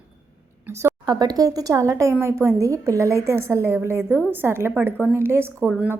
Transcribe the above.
So అప్పటికైతే చాలా time అయిపోయింది. పిల్లలైతే అసలు లేవలేదు. సర్లే పడుకొని స్కూల్ ఉన్న.